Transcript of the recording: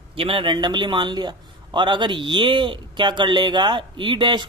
ये मैंने रैंडमली मान लिया। और अगर ये क्या कर लेगा, ई डैश।